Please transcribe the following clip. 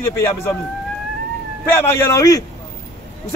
Kite peyi a mezanmi. PM Ariel Henry.